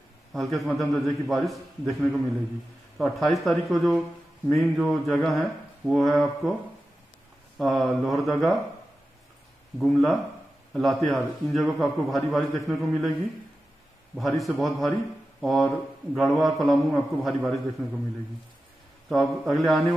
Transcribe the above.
हल्के से मध्यम दर्जे की बारिश देखने को मिलेगी। तो 28 तारीख को जो मेन जो जगह है वो है आपको लोहरदगा, गुमला, लातेहार, इन जगहों पर आपको भारी बारिश देखने को मिलेगी, भारी से बहुत भारी। और गढ़वा और पलामू में आपको भारी बारिश देखने को मिलेगी। तो अब अगले आने